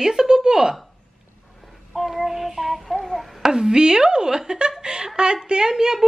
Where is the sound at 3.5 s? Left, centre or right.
Right.